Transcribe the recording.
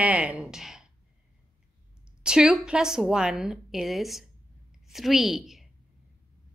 And 2 plus 1 is 3.